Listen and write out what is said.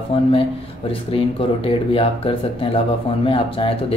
Phone में, और screen को रोटेट भी आप कर सकते हैं लावा फ़ोन में, आप चाहें तो।